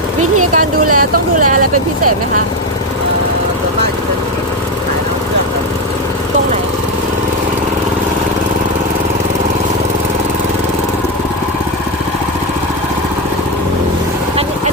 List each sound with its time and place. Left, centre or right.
0.5 s vehicle: right